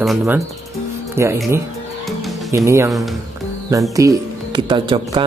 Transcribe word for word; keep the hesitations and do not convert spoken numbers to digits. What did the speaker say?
Teman-teman. Ya, ini ini yang nanti kita copkan.